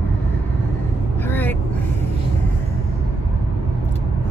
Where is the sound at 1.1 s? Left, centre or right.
Centre.